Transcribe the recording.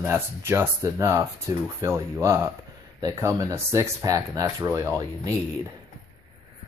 That's just enough to fill you up. They come in a six-pack, and that's really all you need.